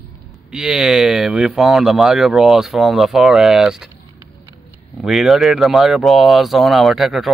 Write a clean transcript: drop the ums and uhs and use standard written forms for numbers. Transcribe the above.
Yeah, we found the Mario Bros from the forest. We loaded the Mario Bros on our tractor.